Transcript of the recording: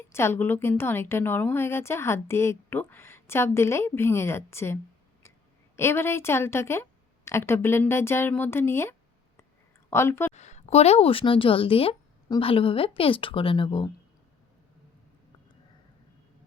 চালগুলো কিন্তু অনেকটা নরম হয়ে গেছে, হাত দিয়ে একটু চাপ দিলেই ভেঙে যাচ্ছে। এবার এই চালটাকে একটা ব্লেন্ডার জারের মধ্যে নিয়ে অল্প করে উষ্ণ জল দিয়ে ভালোভাবে পেস্ট করে নেব।